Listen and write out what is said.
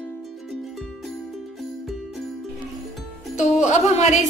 तो अब हमारे